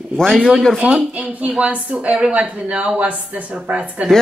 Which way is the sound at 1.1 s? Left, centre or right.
Right.